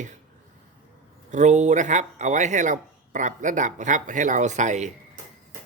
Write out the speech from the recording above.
รูนะครับ เอาไว้ให้เราปรับระดับนะครับ ให้เราใส่